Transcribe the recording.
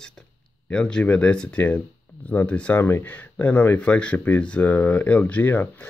LG V10 je, znate i sami, najnoviji flagship iz LG-a.